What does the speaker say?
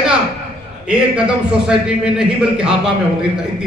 ना, एक कदम सोसाइटी में नहीं बल्कि हापा में होते।